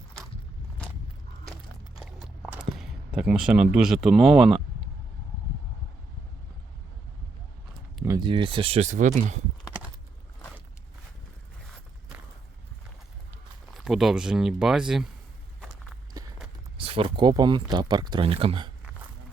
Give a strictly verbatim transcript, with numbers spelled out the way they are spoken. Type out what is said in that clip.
Так, машина дуже тонована. Надіюся, щось видно. В подовженій базі з форкопом та парктроніками.